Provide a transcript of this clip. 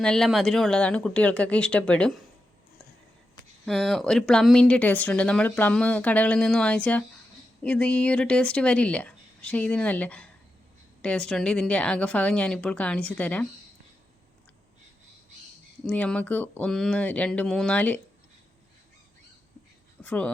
നല്ല മധുരമുള്ളതാണ്, കുട്ടികൾക്കൊക്കെ ഇഷ്ടപ്പെടും. ഒരു പ്ലമ്മിന്റെ ടേസ്റ്റുണ്ട്. നമ്മൾ പ്ലം കടകളിൽ നിന്ന് വാങ്ങിച്ചാൽ ഇത് ഈ ഒരു ടേസ്റ്റ് വരില്ല. പക്ഷേ ഇതിന് നല്ല ടേസ്റ്റുണ്ട്. ഇതിന്റെ അകഭാഗം ഞാനിപ്പോൾ കാണിച്ചു തരാം. ഇനി നമുക്ക് 1 2 3 4.